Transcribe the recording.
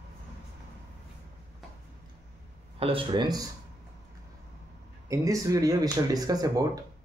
Hello students, in this video we shall discuss about